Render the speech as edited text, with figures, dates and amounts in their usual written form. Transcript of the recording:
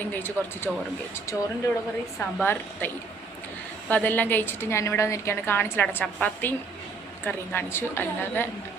കഴിച്ചു, കുറച്ച് ചോറും കഴിച്ചു. ചോറിന്റെ കൂടെ കറി സാമ്പാർ, തൈര്. അപ്പോൾ അതെല്ലാം കഴിച്ചിട്ട് ഞാനിവിടെ വന്നിരിക്കുകയാണ്. കാണിച്ചില്ല, അവിടെ ചപ്പാത്തിയും കറിയും കാണിച്ചു. അല്ലാതെ.